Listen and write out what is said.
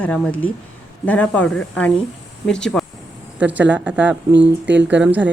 घरामधली धना पावडर आणि मिरची पावडर. तर चला, आता मी तेल गरम झाले.